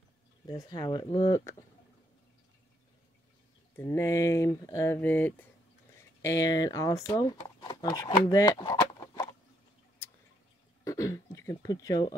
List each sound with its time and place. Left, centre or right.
0.5 s speech: centre
3.7 s speech: centre
10.8 s throat clearing: centre